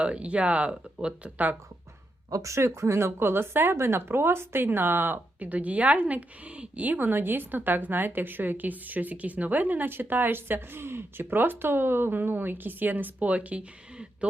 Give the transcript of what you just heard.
Я от так обшикую навколо себе, на простий, на підодіяльник, і воно дійсно так, знаєте, якщо якісь новини начитаєшся, чи просто, ну, якийсь є неспокій, то